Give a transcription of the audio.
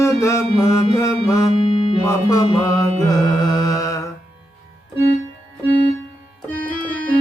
ധ പ ധ പ മ പ മ ഗ.